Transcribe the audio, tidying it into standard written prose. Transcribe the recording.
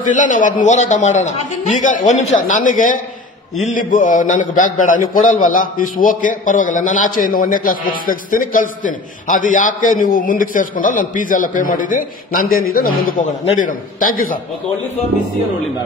ಇಲ್ಲ, ನಾವು ಅದನ್ನ ಹೋರಾಟ ಮಾಡೋಣ. ಈಗ ಒಂದ್ ನಿಮಿಷ, ನನಗೆ ಇಲ್ಲಿ ನನಗೆ ಬ್ಯಾಗ್ ಬೇಡ, ನೀವು ಕೊಡಲ್ವಲ್ಲ, is okay, ಪರವಾಗಿಲ್ಲ. ನಾನು ಆಚೆ ಇನ್ನು ಒಂದನೇ ಕ್ಲಾಸ್ ಬುಕ್ಸ್ ತೆಗಿಸ್ತೀನಿ, ಕಳಿಸ್ತೀನಿ. ಅದು ಯಾಕೆ ನೀವು ಮುಂದಕ್ಕೆ ಸೇರಿಸ್ಕೊಂಡಲ್ಲ, ನಾನು ಫೀಸ್ ಎಲ್ಲ ಪೇ ಮಾಡಿದ್ದೀನಿ, ನಂದೇನಿದೆ, ನಾನು ಮುಂದಕ್ಕೆ ಹೋಗೋಣ, ನಡೀರಮ್ಮ. Thank you sir. Okay, only for this year only, ma'am.